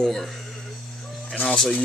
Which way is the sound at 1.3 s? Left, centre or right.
Left.